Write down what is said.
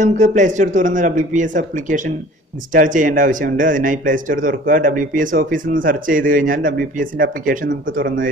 നമുക്ക് play store തുറന്ന് WPS application install ചെയ്യേണ്ട ആവശ്യമുണ്ട്. അതിനായി പ്ലേ സ്റ്റോർ തുറക്കുക. WPS office എന്ന് സെർച്ച് ചെയ്ത് കഴിഞ്ഞാൽ WPSന്റെ ആപ്ലിക്കേഷൻ നമുക്ക് തുറന്നു.